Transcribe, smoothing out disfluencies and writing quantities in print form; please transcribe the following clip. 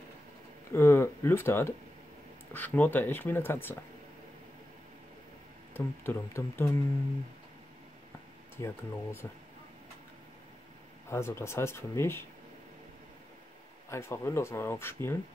Lüfter hat, schnurrt er echt wie eine Katze. Dum, dum, dum, dum. Diagnose. Also das heißt für mich, einfach Windows neu aufspielen.